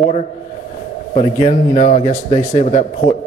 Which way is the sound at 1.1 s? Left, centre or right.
Left.